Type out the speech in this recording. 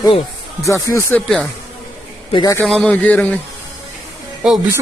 Ô, desafio CPA. Pegar aquela mangueira, né? Ô, o bicho.